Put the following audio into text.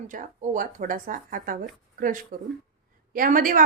चमचा ओवा थोडासा हातावर क्रश करून यामध्ये.